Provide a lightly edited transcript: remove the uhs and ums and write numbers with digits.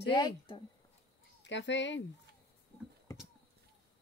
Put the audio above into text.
Sí. Héctor. Café.